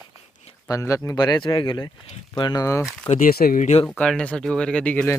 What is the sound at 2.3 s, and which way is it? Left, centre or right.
Speech, left.